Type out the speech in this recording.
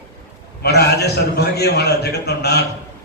મારા આજે સૌભાગ્ય, મારા જગતનો નાથ.